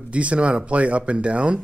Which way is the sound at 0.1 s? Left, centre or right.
Right.